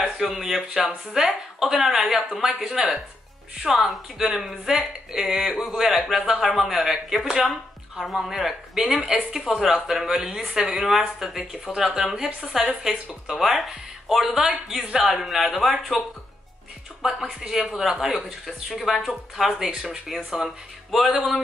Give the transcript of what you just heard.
Versiyonunu yapacağım size. O dönemlerde yaptığım makyajın, evet, şu anki dönemimize uygulayarak, biraz daha harmanlayarak yapacağım. Harmanlayarak. Benim eski fotoğraflarım, böyle lise ve üniversitedeki fotoğraflarımın hepsi sadece Facebook'ta var. Orada da gizli albümlerde var. Çok çok bakmak isteyeceğim fotoğraflar yok açıkçası. Çünkü ben çok tarz değiştirmiş bir insanım. Bu arada bunun